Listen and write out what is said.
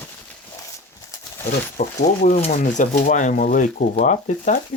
Розпаковуємо, не забуваємо лайкувати та